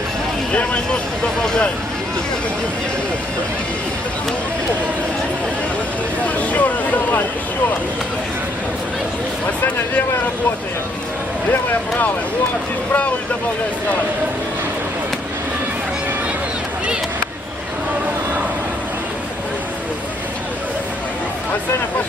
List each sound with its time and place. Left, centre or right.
1.4 s speech: centre
6.2 s vehicle: left